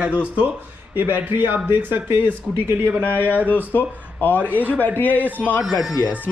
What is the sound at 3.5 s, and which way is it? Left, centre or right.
Speech, left.